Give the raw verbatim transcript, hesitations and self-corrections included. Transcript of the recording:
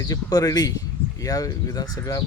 जे परळी या विधानसभा.